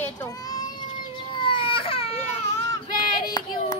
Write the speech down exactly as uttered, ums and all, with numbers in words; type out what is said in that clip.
येतो. Very good.